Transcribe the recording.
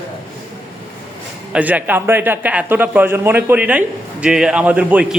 যাক, আমরা এটা এতটা প্রয়োজন মনে করি নাই যে আমাদের বই।